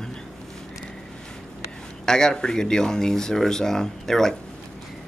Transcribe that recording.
I got a pretty good deal on these. They were like